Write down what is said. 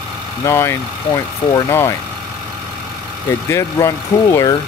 9.49. It did run cooler.